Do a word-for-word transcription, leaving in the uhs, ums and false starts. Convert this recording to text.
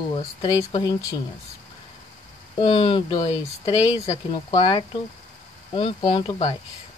Duas, três correntinhas. Um, dois, três, aqui no quarto, um ponto baixo.